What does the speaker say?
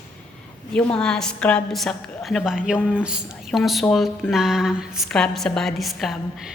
Yung mga scrub sa, ano ba, yung salt na scrub sa body scrub.